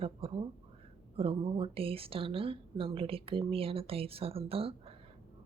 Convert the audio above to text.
போகிறோம். ரொம்பவும் டேஸ்ட்டான நம்மளுடைய க்ரீமியான தயிர் சாதம் தான்.